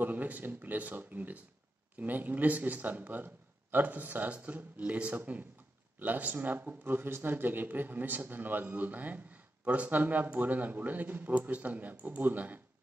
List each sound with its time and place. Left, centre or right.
0.0 s speech: right